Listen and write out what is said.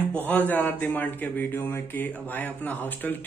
बहुत ज़्यादा डिमांड के वीडियो में कि भाई अपना हॉस्टल।